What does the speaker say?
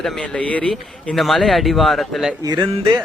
மேல ஏறி இந்த மலை அடிவாரத்துல இருந்து